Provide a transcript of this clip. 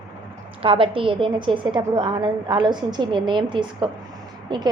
కాబట్టి ఏదైనా చేసేటప్పుడు ఆలోచించి నిర్ణయం తీసుకో. నీకు.